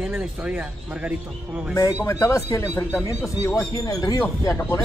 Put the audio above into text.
Viene la historia, Margarito, ¿cómo ves? Me comentabas que el enfrentamiento se llevó aquí en el río de Acaponeta.